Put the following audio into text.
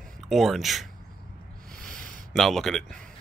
Orange. Now look at it.